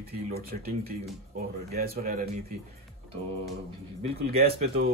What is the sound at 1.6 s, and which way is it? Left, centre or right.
Speech, right.